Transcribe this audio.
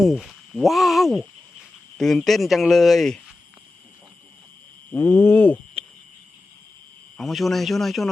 ว้าว ตื่นเต้นจังเลย อู้ เอามาโชว์หน่อยโชว์หน่อยโชว์หน่อย